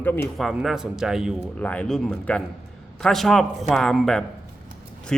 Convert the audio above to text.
ก็มีความน่าสนใจอยู่หลายรุ่นเหมือนกัน ถ้าชอบความแบบ